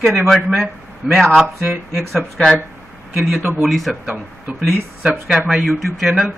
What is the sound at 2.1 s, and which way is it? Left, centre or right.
Speech, centre.